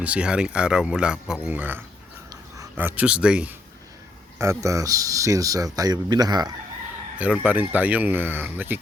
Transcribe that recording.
Si Haring Araw mula pa kung Tuesday. At since tayo binaha, meron pa rin tayong nakikita.